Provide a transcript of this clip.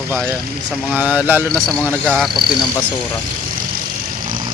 Kababayan, sa mga, lalo na sa mga naghahakot din ng basura.